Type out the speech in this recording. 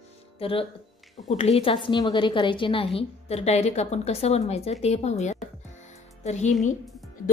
तर कुठलीही चाचणी वगैरे करायची नाही, तर डायरेक्ट आपण कसं बनवायचं ते पाहूयात. तर ही मी